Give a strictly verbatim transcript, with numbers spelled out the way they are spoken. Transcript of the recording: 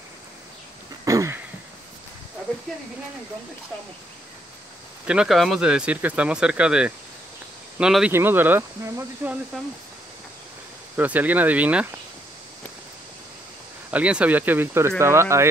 A ver si adivinan en dónde estamos. ¿Qué no acabamos de decir que estamos cerca de...? No, no dijimos, ¿verdad? No hemos dicho dónde estamos. Pero si alguien adivina. ¿Alguien sabía que Víctor estaba a